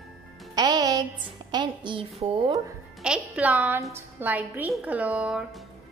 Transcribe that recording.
Eggs, and E for eggplant, light green color.